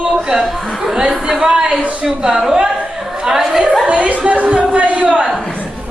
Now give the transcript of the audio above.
Щука. Раздевает щука рот, а не слышно, что поет.